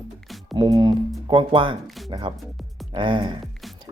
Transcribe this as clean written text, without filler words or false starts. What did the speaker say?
มุมกว้างๆนะครับ